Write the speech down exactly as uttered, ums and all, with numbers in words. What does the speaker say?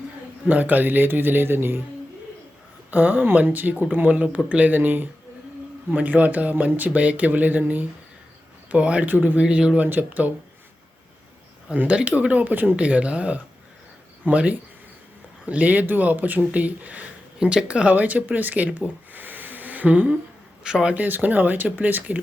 నాకు అది లేదు ఇది లేదని, మంచి కుటుంబంలో పుట్టలేదని, మళ్ళీ తర్వాత మంచి బైక్ ఇవ్వలేదని, వాడు చూడు వీడు చూడు అని చెప్తావు. అందరికీ ఒకటే ఆపర్చునిటీ కదా. మరి లేదు ఆపర్చునిటీ, ఎంచక్కా హవాయి చెప్పులు వేసుకు వెళ్ళిపో, షార్ట్ వేసుకొని హవాయి చెప్పులు వేసుకు.